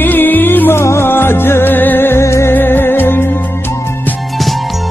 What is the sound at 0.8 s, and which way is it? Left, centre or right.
Music, left.